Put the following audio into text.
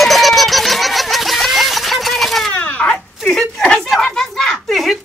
आ, तिही कैसे करथस गा? तिही।